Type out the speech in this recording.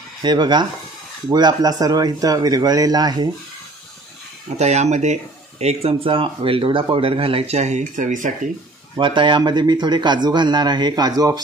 हे बघा, गूळ आपला सर्व इथं विरघळलेला आहे. आता यामध्ये 1 चमचा वेलदोडा पावडर घालायची आहे चवीसाठी. व आता यामध्ये मी थोडे काजू घालणार आहे. काजू.